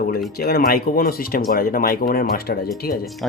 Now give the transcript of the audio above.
বলে দিচ্ছি। এখানে মাইক্রোফোনও সিস্টেম করা আছে, যেটা মাইক্রোফোনের মাস্টার আছে, ঠিক আছে।